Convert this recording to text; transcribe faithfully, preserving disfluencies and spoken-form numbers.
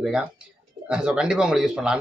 இருக்கேன். ஸோ கண்டிப்பாக உங்களுக்கு யூஸ் பண்ணலாம்.